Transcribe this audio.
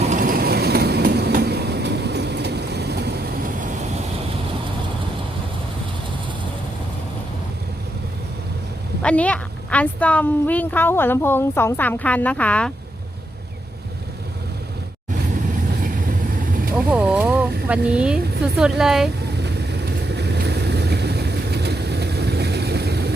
วันนี้อันสตอมวิ่งเข้าหัวลำโพง2-3 คันนะคะ โอ้โห วันนี้สุดๆเลย